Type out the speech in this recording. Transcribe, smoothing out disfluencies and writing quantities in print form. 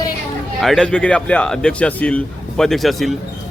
Ideas bakery आपले अध्यक्ष असतील, उपाध्यक्ष असतील.